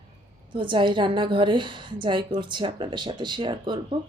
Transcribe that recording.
তো যাই রান্নাঘরে যাই করছি আপনাদের সাথে শেয়ার করব।